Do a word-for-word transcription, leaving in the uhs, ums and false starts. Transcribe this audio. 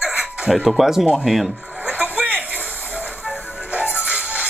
Aí, tô quase morrendo.